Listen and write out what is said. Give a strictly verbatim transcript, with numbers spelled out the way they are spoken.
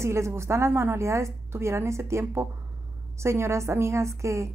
Si les gustan las manualidades, tuvieran ese tiempo, señoras amigas, que,